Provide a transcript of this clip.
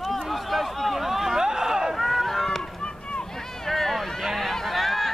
Isn't he supposed to give him 5? Oh, yeah.